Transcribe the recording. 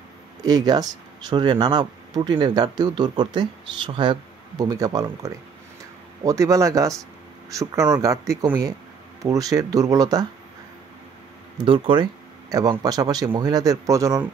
এই গাছ শরীরে নানা প্রোটিনের ঘাটতিও দূর করতে সহায়ক ভূমিকা পালন করে। অতিবেলা গাছ শুক্রাণুর ঘাটতি কমিয়ে পুরুষের দুর্বলতা দূর করে এবং পাশাপাশি মহিলাদের প্রজনন।